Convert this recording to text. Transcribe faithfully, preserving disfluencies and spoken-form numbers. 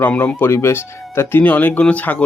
রমরম পরিবেশ। তা তিনি অনেকগুলো ছাগল।